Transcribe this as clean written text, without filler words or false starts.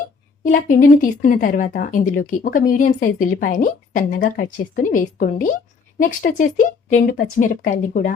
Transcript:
ఇలా పిండిని తీసుకున్న తర్వాత ఇందులోకి ఒక మీడియం సైజ్ ఉల్లిపాయని సన్నగా కట్ చేసుకుని వేసుకోండి. నెక్స్ట్ వచ్చేసి 2 పచ్చిమిరపకాయలని కూడా